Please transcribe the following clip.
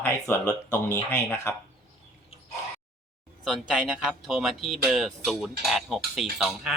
ให้ส่วนลดตรงนี้ให้นะครับ สนใจนะครับ โทรมาที่เบอร์ 086425